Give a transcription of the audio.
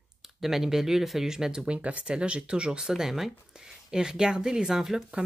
De ma libellule, il a fallu que je mette du Wink of Stella. J'ai toujours ça dans les mains. Et regardez les enveloppes, comment